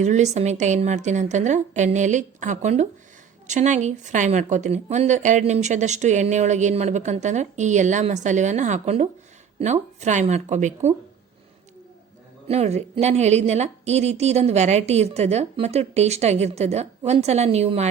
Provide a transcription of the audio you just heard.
ಈರುಳ್ಳಿ ಸಮೇತ ಏನು ಮಾಡ್ತೀನಿ ಅಂತಂದ್ರೆ ಎಣ್ಣೆಯಲ್ಲಿ ಹಾಕ್ಕೊಂಡು ಚೆನ್ನಾಗಿ ಫ್ರೈ ಮಾಡ್ಕೋತೀನಿ. ಒಂದು 2 ನಿಮಿಷದಷ್ಟು ಎಣ್ಣೆ ಒಳಗೆ ಏನು ಮಾಡ್ಬೇಕಂತಂದ್ರೆ ಈ ಎಲ್ಲ ಮಸಾಲೆಯನ್ನು ಹಾಕ್ಕೊಂಡು ನಾವು ಫ್ರೈ ಮಾಡ್ಕೋಬೇಕು. ನೋಡಿರಿ, ನಾನು ಹೇಳಿದ್ನೆಲ್ಲ, ಈ ರೀತಿ ಇದೊಂದು ವೆರೈಟಿ ಇರ್ತದೆ ಮತ್ತು ಟೇಸ್ಟ್ ಆಗಿರ್ತದೆ. ಒಂದು ಸಲ ನೀವು ಮಾಡಿ.